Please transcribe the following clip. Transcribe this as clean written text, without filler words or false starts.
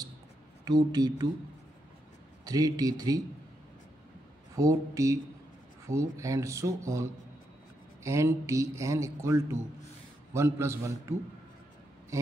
2 T2, 3 T3, 4 T4 and so on, n T n equal to 1 plus 1 2.